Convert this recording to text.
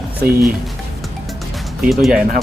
C C ตัวใหญ่นะครับ